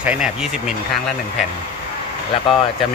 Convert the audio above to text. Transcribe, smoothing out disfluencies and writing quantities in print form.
ใช้แหนบ 20 มิลข้างละ 1 แผ่น แล้วก็จะ